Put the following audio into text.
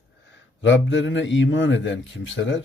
Rablerine iman eden kimseler.